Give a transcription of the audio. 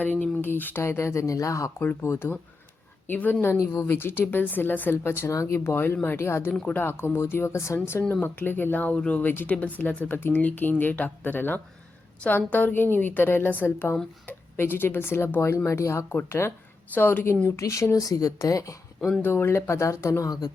ನಿಮಗೆ ಇಷ್ಟ ಇದೆ ಅದನ್ನೆಲ್ಲ ಹಾಕ್ಕೊಳ್ಬೋದು. ಇವನ್ ನೀವು ವೆಜಿಟೇಬಲ್ಸ್ ಎಲ್ಲ ಸ್ವಲ್ಪ ಚೆನ್ನಾಗಿ ಬಾಯ್ಲ್ ಮಾಡಿ ಅದನ್ನು ಕೂಡ ಹಾಕೊಬೋದು. ಇವಾಗ ಸಣ್ಣ ಸಣ್ಣ ಮಕ್ಕಳಿಗೆಲ್ಲ ಅವರು ವೆಜಿಟೇಬಲ್ಸ್ ಎಲ್ಲ ಸ್ವಲ್ಪ ತಿನ್ನಲಿಕ್ಕೆ ಹಿಂದೇಟು ಹಾಕ್ತಾರಲ್ಲ, ಸೊ ಅಂಥವ್ರಿಗೆ ನೀವು ಈ ಥರ ಎಲ್ಲ ಸ್ವಲ್ಪ ವೆಜಿಟೇಬಲ್ಸ್ ಎಲ್ಲ ಬಾಯ್ಲ್ ಮಾಡಿ ಹಾಕ್ಕೊಟ್ರೆ, ಸೊ ಅವರಿಗೆ ನ್ಯೂಟ್ರಿಷನು ಸಿಗುತ್ತೆ, ಒಂದು ಒಳ್ಳೆ ಪದಾರ್ಥನೂ ಆಗುತ್ತೆ.